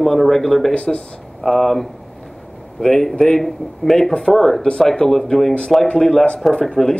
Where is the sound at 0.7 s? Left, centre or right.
Left.